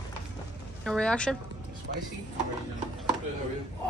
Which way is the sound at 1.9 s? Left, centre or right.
Right.